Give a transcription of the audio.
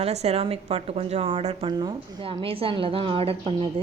அதனால் செராமிக் பாட்டு கொஞ்சம் ஆர்டர் பண்ணோம். இது அமேசானில் தான் ஆர்டர் பண்ணது.